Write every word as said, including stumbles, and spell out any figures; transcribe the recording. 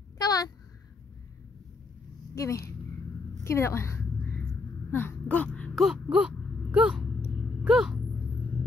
Come on. Give me. Give me that one. No, go, go, go, go, go.